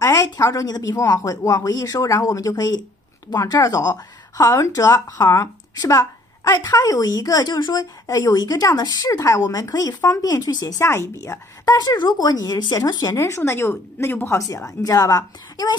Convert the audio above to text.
哎，调整你的笔锋往回一收，然后我们就可以往这儿走，横折横，是吧？哎，它有一个就是说，有一个这样的事态，我们可以方便去写下一笔。但是如果你写成悬针数，那就不好写了，你知道吧？因为。